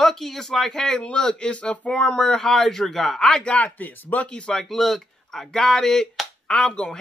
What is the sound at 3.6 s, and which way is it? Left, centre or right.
Speech, left.